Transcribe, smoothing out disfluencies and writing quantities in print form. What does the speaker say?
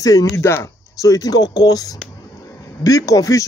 Say e need am. So e thing come cause big confusion.